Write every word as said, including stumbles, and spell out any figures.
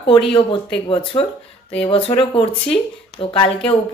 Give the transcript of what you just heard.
করিও প্রত্যেক বছর, তো এবছরও করছি। তো কালকে।